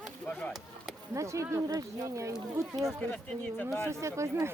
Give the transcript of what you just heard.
Бажаю. Наче й день рождения, і з бутилкою стою. Ну, щось якось не.